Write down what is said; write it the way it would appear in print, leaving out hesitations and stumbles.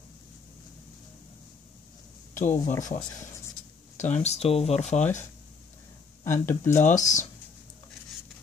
2 over 5 times 2 over 5 and plus.